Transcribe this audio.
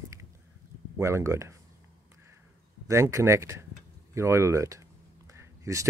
Well and good. Then connect your oil alert. If you still